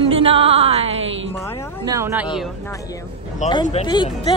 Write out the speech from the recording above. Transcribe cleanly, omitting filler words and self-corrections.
And I. My eye? No, not you. Not you. Large And Big